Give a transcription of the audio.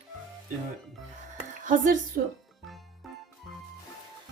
Evet. Hazır su.